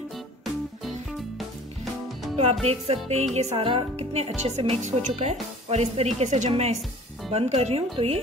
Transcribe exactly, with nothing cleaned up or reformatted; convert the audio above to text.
तो आप देख सकते हैं ये सारा कितने अच्छे से मिक्स हो चुका है और इस तरीके से जब मैं इस बंद कर रही हूँ तो ये।